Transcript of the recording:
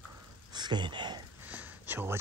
すげえね。昭和。